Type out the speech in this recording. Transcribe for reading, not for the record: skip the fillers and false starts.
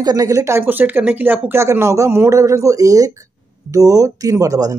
करने के लिए, टाइम को सेट करने के लिए आपको क्या करना होगा, मोड बटन को 1 2 3 बार दबा देना।